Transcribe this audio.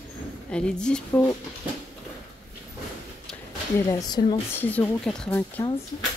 Elle est dispo. Et elle est à seulement 6,95 €.